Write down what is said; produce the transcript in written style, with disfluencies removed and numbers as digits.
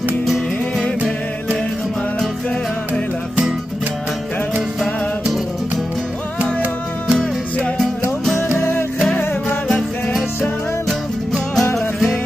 מלך מלאכי המלכים, הקדוש ברוך הוא. שלום עליכם מלאכי השלום, מלאכי.